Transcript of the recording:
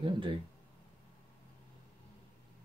Going to do.